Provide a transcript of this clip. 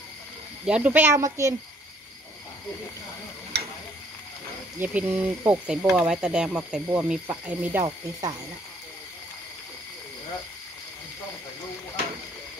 เดี๋ยวดูไปเอามากิน ยายพินปลูกใส่บัวไว้แต่แดงบอกใส่บัวมีไฟมีดอกมีสายแล้ว